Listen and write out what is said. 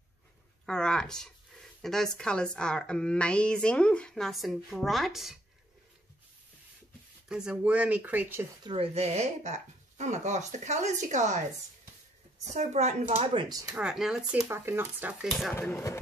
All right, now those colors are amazing, nice and bright. There's a wormy creature through there, but oh my gosh, the colors, you guys. So bright and vibrant. All right, now let's see if I can not stuff this up and